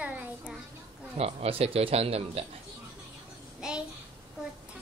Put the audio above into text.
嚟㗎？哦，我食早餐得唔得？你個。